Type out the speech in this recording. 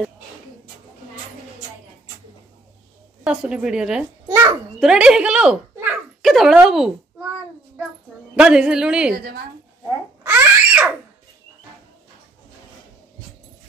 ଆସୁନି ଭିଡ଼ିଓରେ। ତୁ ରେଡି ହେଇଗଲୁ? କେତେବେଳେ ହବୁ? ଗାଧେଇ ସାରିଲୁଣି?